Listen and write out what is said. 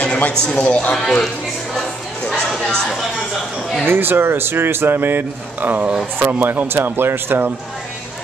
And it might seem a little awkward. These are a series that I made from my hometown, Blairstown.